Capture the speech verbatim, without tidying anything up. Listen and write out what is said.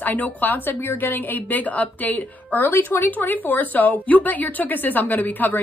I know Clown said we are getting a big update early twenty twenty-four, so you bet your tookuses I'm gonna be covering.